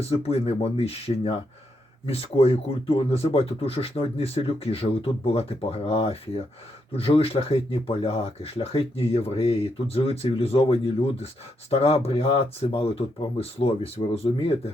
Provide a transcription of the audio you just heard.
Зупинимо нищення міської культури. Не забувайте, тут же ж не одні селюки жили, тут була типографія, тут жили шляхетні поляки, шляхетні євреї, тут жили цивілізовані люди, старообрядці мали тут промисловість, ви розумієте?